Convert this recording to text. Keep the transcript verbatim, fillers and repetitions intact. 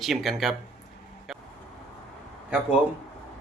ชิมกันครับ ครับผม